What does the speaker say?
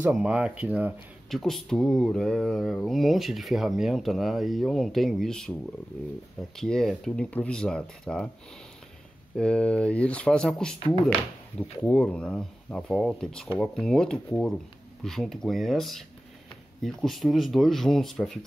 Usa máquina de costura, um monte de ferramenta, né? E eu não tenho isso, aqui é tudo improvisado, tá? E eles fazem a costura do couro, né? Na volta, eles colocam um outro couro junto com esse e costuram os dois juntos para ficar.